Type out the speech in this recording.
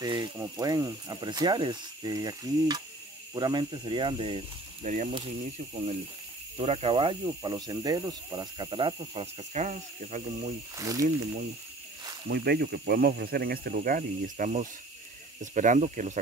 Como pueden apreciar, aquí puramente sería donde daríamos inicio con el tour a caballo para los senderos, para las cataratas, para las cascadas, que es algo muy, muy lindo, muy, muy bello que podemos ofrecer en este lugar, y estamos esperando que los